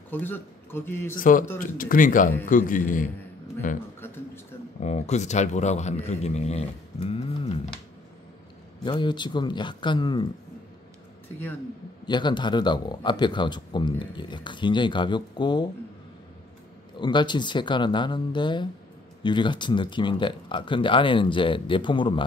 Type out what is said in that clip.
거기서 좀 떨어진 데. 그러니까 거기. 예. 같은 비슷한. 그래서 잘 보라고 한 거기네. 야, 이거 지금 약간 특이한, 약간 다르다고. 앞에 가고 조금 약간 굉장히 가볍고 은갈치 색깔은 나는데 유리 같은 느낌인데, 아, 근데 안에는 이제 내폼으로.